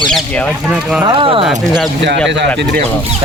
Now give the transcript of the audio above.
કોઈના કહેવાથી ના કરવાનું. આપણે જાતે સાવચેતી જાતે સાવચેત રહેવું.